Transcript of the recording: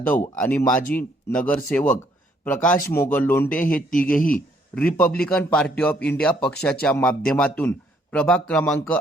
यादव आणि माजी नगरसेवक प्रकाश मोगल लोंढे हे तिघेही Republican party of India पक्षाच्या माध्यमातून प्रभाग क्रमांक